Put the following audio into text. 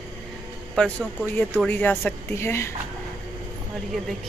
परसों को ये तोड़ी जा सकती है। और ये देखिए।